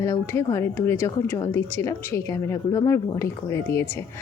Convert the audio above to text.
উঠে ঘরের দূরে যখন জল দিচ্ছিলাম সেই ক্যামেরাগুলো আমার বরই করে দিয়েছে।